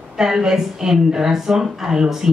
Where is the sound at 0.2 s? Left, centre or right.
Centre.